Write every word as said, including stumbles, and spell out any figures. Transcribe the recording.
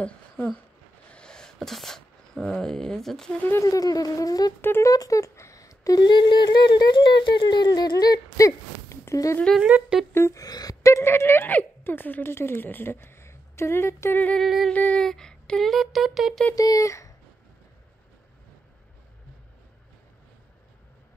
What the f-